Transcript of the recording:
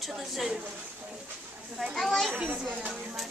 To the zoo. I like the zoo.